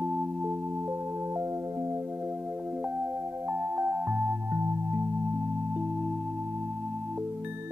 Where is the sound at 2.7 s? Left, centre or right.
Right.